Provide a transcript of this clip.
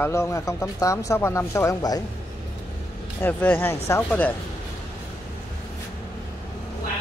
Alo 088 635 6707. EV26 có đề.